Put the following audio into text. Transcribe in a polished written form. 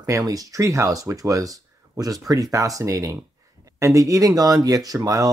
Family's treehouse, which was pretty fascinating. And they've even gone the extra mile.